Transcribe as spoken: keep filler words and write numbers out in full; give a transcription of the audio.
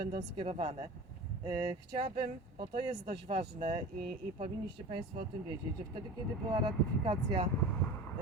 Będą skierowane. Chciałabym, bo to jest dość ważne i, i powinniście Państwo o tym wiedzieć, że wtedy, kiedy była ratyfikacja